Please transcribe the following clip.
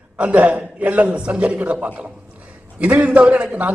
அந்த எள்ளல் சஞ்சரிக்கிறத பார்க்கலாம். இதையும் தவிர எனக்கு நான்.